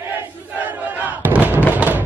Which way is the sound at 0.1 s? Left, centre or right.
Right.